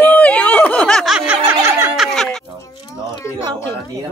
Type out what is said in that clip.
you. Rồi, thì